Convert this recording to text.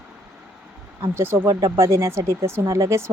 आमच्यासोबत डब्बा देण्यासाठी त्या सुना लगेच.